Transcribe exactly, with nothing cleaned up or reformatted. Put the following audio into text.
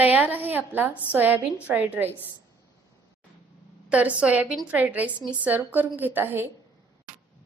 तयार आहे आपला soybean fried rice. तर soybean fried rice मी सर्व करून घेत आहे.